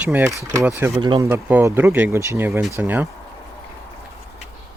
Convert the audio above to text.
Zobaczmy, jak sytuacja wygląda po drugiej godzinie wędzenia.